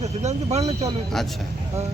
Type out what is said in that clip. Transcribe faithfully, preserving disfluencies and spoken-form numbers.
सध्या आमचे भांडणं चालू होते. अच्छा. हा.